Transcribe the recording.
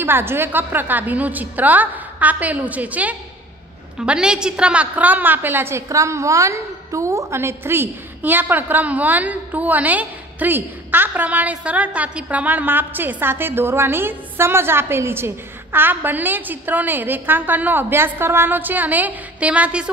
બાજુએ કપ રકાબીનું ચિત્ર આપેલું છે. બંને ચિત્રમાં ક્રમ આપેલા છે, ક્રમ 1, 2 અને 3. અહીંયા પણ ક્રમ 1, 2 અને 3. આ પ્રમાણે સરળતાથી પ્રમાણ માપ છે સાથે દોરવાની સમજ આપેલી છે. આ બંને ચિત્રોને રેખાંકનનો અભ્યાસ કરવાનો છે અને તેમાંથી શું